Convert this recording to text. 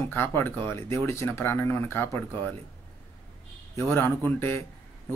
కాపాడుకోవాలి. దేవుడిచ్చిన ప్రాణాన్ని మనం కాపాడుకోవాలి. ఎవరు అనుకుంటే.